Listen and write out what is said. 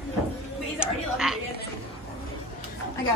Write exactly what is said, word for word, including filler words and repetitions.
Wait, is it already eleven thirty? I got.